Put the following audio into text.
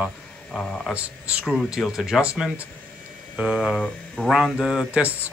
a screw tilt adjustment. Run the test.